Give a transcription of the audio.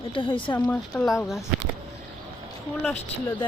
এটা হয়েছে আমার একটা লাউ গাছ, ফুল আসছিল।